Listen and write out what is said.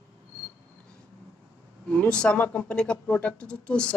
न्यूसामा company का product दोस्तों।